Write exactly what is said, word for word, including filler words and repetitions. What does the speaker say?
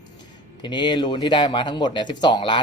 ทีนี้ rune ที่ได้มาทั้งหมดเนี่ย สิบสอง ล้าน